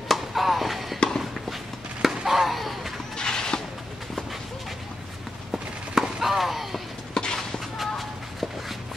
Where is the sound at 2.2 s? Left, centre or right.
Centre.